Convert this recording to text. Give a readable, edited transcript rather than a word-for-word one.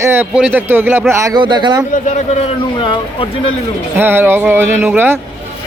পরিত্যক্ত, এগুলো আপনার আগেও দেখালাম। যারা করে নোংরা, অরিজিনালি নোংরা। হ্যাঁ, নোংরা।